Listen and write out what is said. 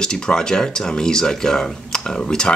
Project. I mean, he's like a retired.